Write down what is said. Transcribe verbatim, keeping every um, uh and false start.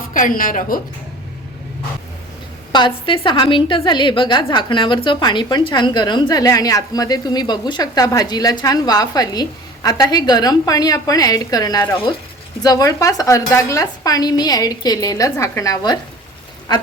काढणार आहोत. पाच ते सहा मिनटं झाली. हे बघा, झाकणावरचं पाणी पण छान गरम झालं आणि आतमध्ये तुम्ही बघू शकता भाजीला छान वाफ आली. आता हे गरम पाणी आपण ॲड करणार आहोत. जवळपास अर्धा ग्लास पाणी मी ॲड केलेलं झाकणावर. आता.